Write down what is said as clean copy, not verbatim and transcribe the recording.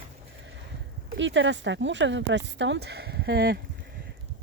I teraz tak, muszę wybrać stąd.